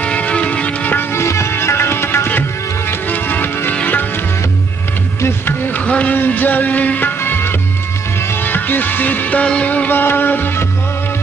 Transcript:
किसी खंजर किसी तलवार।